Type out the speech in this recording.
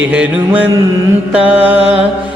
Hanumantha.